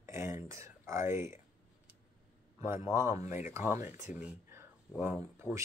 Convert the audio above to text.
And my mom made a comment to me, well, poor.